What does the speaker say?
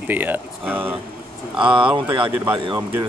Be at? I don't think I get about getting.